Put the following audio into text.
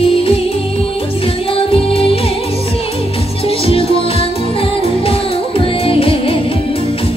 就要变心，这时光难倒回。